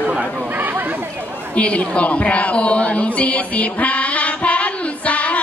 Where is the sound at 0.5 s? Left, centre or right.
Right.